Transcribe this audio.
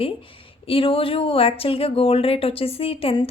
ఈరోజు యాక్చువల్గా gold rate వచ్చేసి 10.